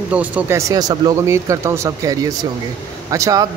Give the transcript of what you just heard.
दोस्तों, कैसे हैं सब लोग? उम्मीद करता हूँ सब खैरियत से होंगे। अच्छा, आप।